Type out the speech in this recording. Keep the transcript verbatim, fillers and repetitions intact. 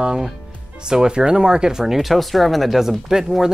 So if you're in the market for a new toaster oven that does a bit more than